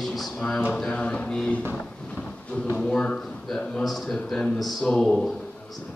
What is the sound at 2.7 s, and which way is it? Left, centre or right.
A man's voice, centre.